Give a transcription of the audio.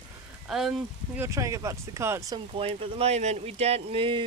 We got to try and get back to the car at some point, but at the moment we daren't move.